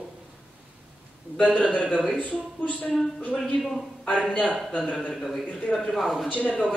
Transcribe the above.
Bendradarbiavai su užsienio žvalgybom ar ne bendradarbiavai. Ir tai yra privaloma. Čia ne.